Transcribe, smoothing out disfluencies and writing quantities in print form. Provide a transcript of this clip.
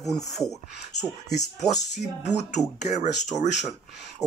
Sevenfold. So it's possible to get restoration.